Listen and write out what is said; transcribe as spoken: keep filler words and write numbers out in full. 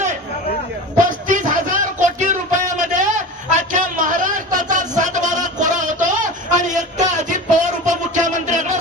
पस्तीस हजार कोटी रुपयामध्ये अख्ख्या महाराष्ट्राचा सातबारा कोरा होतो आणि एकटा अजित पवार उपमुख्यमंत्र्याकडे.